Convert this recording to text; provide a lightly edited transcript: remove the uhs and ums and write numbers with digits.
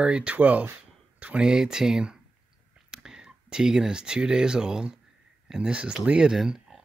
February 12th, 2018. Tegan is 2 days old, and this is Liadan.